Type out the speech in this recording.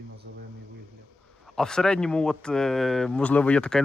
Зелений вигляд. А в середньому, от, можливо, є така.